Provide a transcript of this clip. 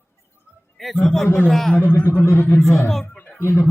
தற்போது நடைபெற்றுக் கொண்டிருக்கின்ற இந்த.